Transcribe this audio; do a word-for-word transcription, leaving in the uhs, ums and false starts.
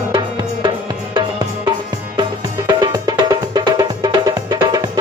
(no speech)